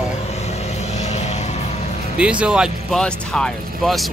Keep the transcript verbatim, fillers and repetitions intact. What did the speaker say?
These are like bus tires, bus.